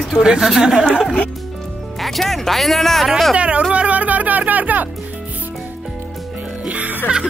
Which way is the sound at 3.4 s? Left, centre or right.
Right.